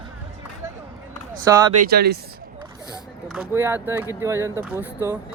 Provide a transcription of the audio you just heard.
6:42. तर बघूया आता किती वाजेपर्यंत पोचतो.